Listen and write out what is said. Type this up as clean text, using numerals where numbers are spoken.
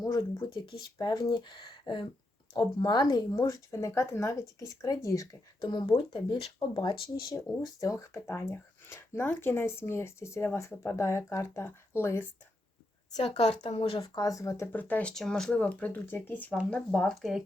Можуть бути якісь певні обмани і можуть виникати навіть якісь крадіжки, тому будьте більш обачніші у цих питаннях. На кінець місяця для вас випадає карта Лист. Ця карта може вказувати про те, що, можливо, прийдуть якісь вам надбавки,